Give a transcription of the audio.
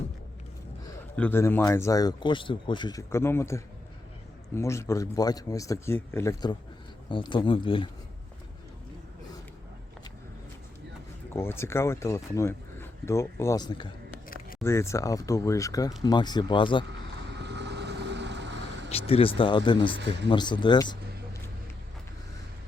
Люди не мають зайвих коштів, хочуть економити, можуть придбати ось такий електроавтомобіль. Кого цікавить, телефонуємо до власника. Продається автовишка, Максі База, 411 Mercedes.